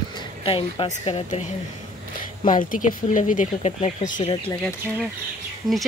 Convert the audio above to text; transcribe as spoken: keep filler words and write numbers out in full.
Time pass करत रहे। मालती के फूल भी देखो कितना खूबसूरत लगत है ना। नीचे।